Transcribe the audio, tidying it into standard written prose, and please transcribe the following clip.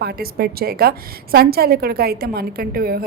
Participate చేయగా సంచాలకుడిగా అయితే మణికంఠ.